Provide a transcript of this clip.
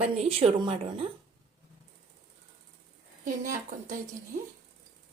ಬನ್ನಿ ಶುರು ಮಾಡೋಣ. ಎಣ್ಣೆ ಹಾಕ್ಕೊತಾ ಇದ್ದೀನಿ.